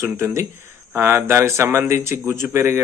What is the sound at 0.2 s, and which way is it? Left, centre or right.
Speech, right.